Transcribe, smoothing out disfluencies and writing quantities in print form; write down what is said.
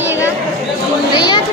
नहीं।